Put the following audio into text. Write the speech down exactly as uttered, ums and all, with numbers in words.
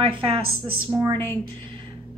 My fast this morning.